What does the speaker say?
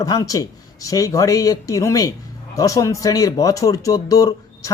ভাঙছে। সেই ঘরেই একটি রুমে দশম শ্রেণীর বছর 14-র।